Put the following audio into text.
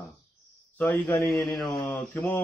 So ಈಗ ನೀನು chemo.